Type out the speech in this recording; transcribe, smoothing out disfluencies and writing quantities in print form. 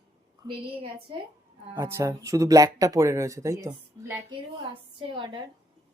বেরিয়ে গেছে। আচ্ছা, শুধু ব্ল্যাকটা পড়ে রয়েছে, তাই তো? ব্ল্যাকেরও আসছে অর্ডার।